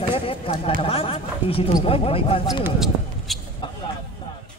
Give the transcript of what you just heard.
Step, ganda naman. Easy 2 point by Pansil.